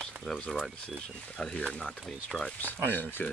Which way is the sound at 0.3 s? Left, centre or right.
Left.